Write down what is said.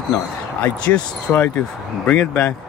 Not. I just try to bring it back.